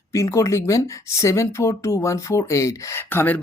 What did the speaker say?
Pin code লিখবেন 742148। খামের।